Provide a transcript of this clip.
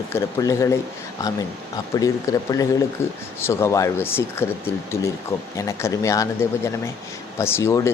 இருக்கிற பிள்ளைகளை, ஆமீன், அப்படி இருக்கிற பிள்ளைகளுக்கு சுகவாழ்வு சீக்கிரத்தில் துளிர்க்கும். எனக்கு அருமையான தேவஜனமே, பசியோடு.